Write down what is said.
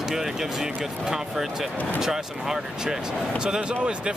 Good. It gives you good comfort to try some harder tricks. So there's always different.